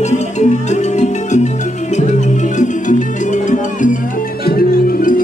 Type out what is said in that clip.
(no speech)